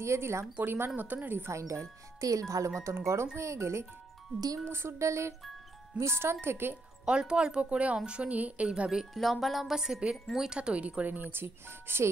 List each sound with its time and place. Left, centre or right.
0.0 s music: right
0.6 s speech: right
1.5 s speech: right
3.3 s music: right
4.6 s music: right
5.9 s speech: right
7.1 s a woman's voice: centre
8.6 s a woman's voice: centre
9.1 s speech: centre
10.1 s speech: centre
10.5 s speech: right